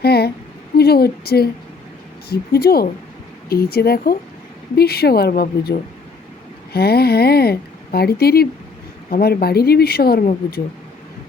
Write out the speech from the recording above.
হ্যাঁ, পুজো হচ্ছে। কী পুজো? এই যে দেখো, বিশ্বকর্মা পুজো। হ্যাঁ হ্যাঁ, বাড়িতেরই, আমার বাড়িরই বিশ্বকর্মা পুজো।